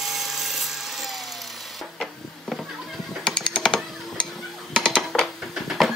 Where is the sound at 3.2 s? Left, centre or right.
Centre.